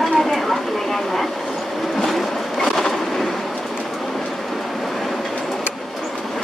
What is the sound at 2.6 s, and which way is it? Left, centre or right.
Train, centre.